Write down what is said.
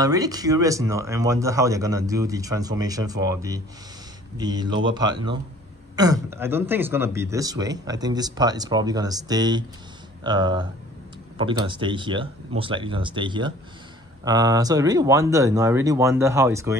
I'm really curious, you know, and wonder how they're gonna do the transformation for the lower part, you know. I don't think it's gonna be this way. I think this part is probably gonna stay here, most likely gonna stay here. So I really wonder, you know, I really wonder how it's going.